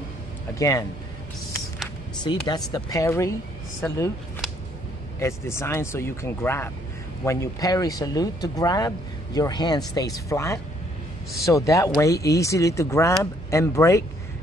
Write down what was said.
Again, see, that's the parry salute. It's designed so you can grab. When you parry salute to grab, your hand stays flat. So that way, easily to grab and break.